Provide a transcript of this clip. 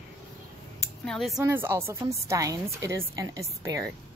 Now this one is also from Stein's. It is an asparagus.